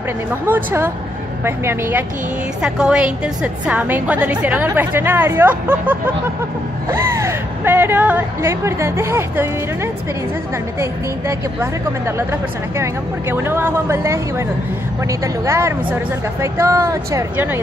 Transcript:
Aprendimos mucho. Pues mi amiga aquí sacó 20 en su examen cuando le hicieron el cuestionario. Pero lo importante es esto, vivir una experiencia totalmente distinta que puedas recomendarle a otras personas que vengan, porque uno va a Juan Valdez y bueno, bonito el lugar, muy sabroso el café y todo, chévere. Yo no he ido.